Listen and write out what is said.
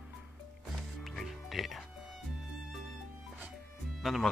入れて、なんでま